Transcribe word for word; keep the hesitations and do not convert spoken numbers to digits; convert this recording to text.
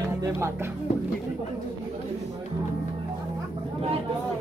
Te mata.